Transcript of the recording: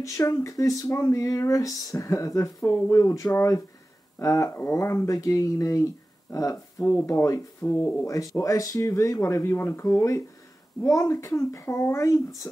Chunk this one, the Urus, the four-wheel drive Lamborghini 4x4 or SUV, whatever you want to call it. One complaint